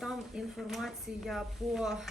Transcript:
Там інформація по